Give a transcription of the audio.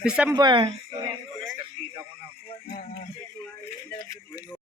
December.